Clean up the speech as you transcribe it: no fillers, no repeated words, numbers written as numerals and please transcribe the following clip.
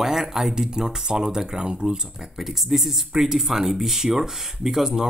Where I did not follow the ground rules of mathematics. This is pretty funny, be sure, because